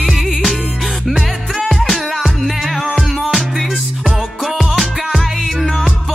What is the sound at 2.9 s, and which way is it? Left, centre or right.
Music, centre.